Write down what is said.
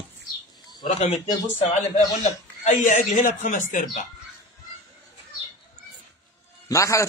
ورقم اتنين بص يا معلم بقى، بقول لك اي عجل هنا بخمس ارباع. معاك حاجة.